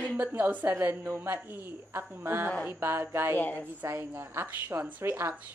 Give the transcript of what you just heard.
Met nga usaren no maiakma, maibagay dagijay nga actions, reaction.